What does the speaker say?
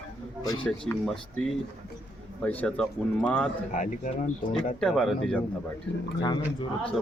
पैशाची मस्ती, पैशाचा उन्माद, एकट्या भारतीय जनता पार्टी.